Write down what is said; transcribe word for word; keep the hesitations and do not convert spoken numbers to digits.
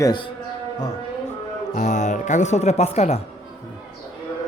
Gas. হ্যাঁ। আর কাগজপত্রে পাঁচ কাটা।